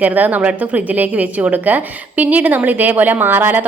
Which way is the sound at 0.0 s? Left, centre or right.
Right.